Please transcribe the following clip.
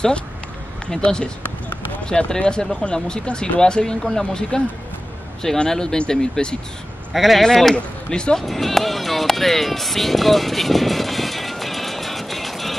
¿Listo? Entonces, ¿se atreve a hacerlo con la música? Si lo hace bien con la música, se gana los 20.000 pesitos. Hágale, hágale, hágale. ¿Listo? 1, 3, 5, y...